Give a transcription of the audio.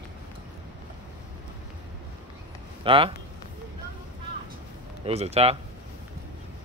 Huh? It was a tie?